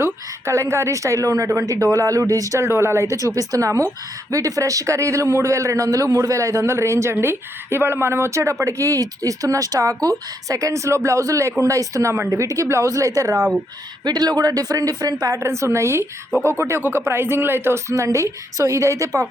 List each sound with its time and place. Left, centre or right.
0.0 s a man's voice: right
14.0 s a woman's voice: right
15.4 s a man's voice: right